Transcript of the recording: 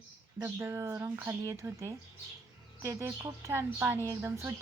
धबधब्यावरून खाली येत होते. तेथे खूप छान पाणी एकदम स्वच्छ.